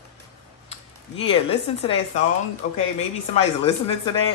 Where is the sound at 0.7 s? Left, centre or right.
Centre.